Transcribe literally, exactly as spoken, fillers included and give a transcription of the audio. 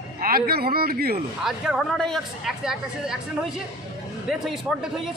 আজকের ঘটনাটা কি হলো? আজকের ঘটনাটাই অ্যাক্সিডেন্ট হয়েছে, ডেথ হয়ে স্পট ডেথ হয়ে গেছে।